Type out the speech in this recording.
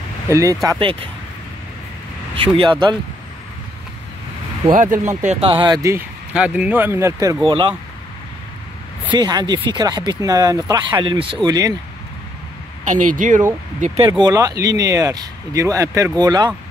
اللي تعطيك شوية ظل. وهذه المنطقة هذه، هذا النوع من البرغولا فيه عندي فكرة حبيت نطرحها للمسؤولين، أن يديروا des pergolas linéaires، يديروا un pergola.